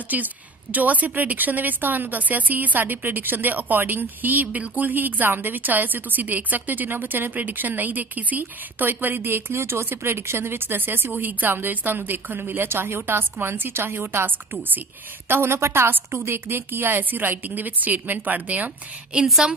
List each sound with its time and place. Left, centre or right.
0.1 s a woman's voice: right
15.2 s a woman's voice: right